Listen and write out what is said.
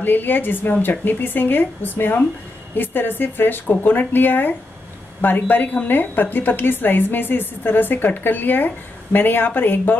ले लिया है जिसमें हम चटनी पीसेंगे। उसमें हम इस तरह से फ्रेश कोकोनट लिया है, बारीक बारीक हमने पतली पतली स्लाइस में इसे इसी तरह से कट कर लिया है। मैंने यहाँ पर एक बाउल।